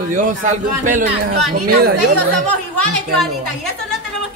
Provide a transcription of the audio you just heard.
Dios, salga un pelo en esa comida. Usted y yo somos iguales, Joanita, y eso no tenemos.